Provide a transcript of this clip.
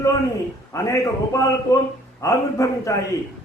లోని అనేక రూపాలతో ఆవిర్భవించాయి.